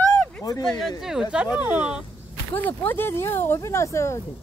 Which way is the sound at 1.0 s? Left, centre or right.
Centre.